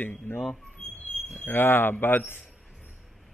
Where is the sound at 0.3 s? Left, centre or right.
Left.